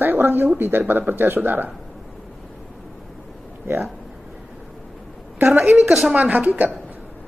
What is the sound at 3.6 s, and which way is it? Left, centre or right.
Speech, right.